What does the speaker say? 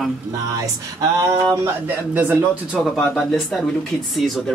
Nice. There's a lot to talk about, but let's start with Kid Sizo, the